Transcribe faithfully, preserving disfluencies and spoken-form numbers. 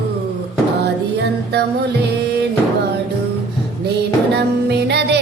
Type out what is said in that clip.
ఆది అంతము లేనివాడు, నేను నమ్మిన.